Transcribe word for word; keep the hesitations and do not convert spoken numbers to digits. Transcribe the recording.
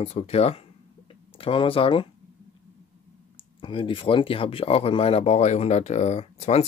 Konstrukteur, kann man mal sagen. Die Front, die habe ich auch in meiner Baureihe hundertzwanzig.